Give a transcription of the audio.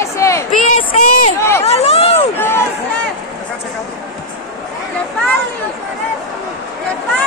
Πίεσε! Καλό! Κεφάλι! Κεφάλι!